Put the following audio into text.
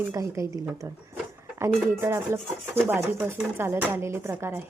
काही काही दिलं तर. आणि हे तर आपलं खूप आधीपासून चालत आलेले प्रकार आहे.